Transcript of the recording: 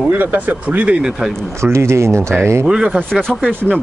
오일과 가스가 분리되어 있는 타입입니다. 분리되어 있는 타입. 오일과 가스가 섞여 있으면.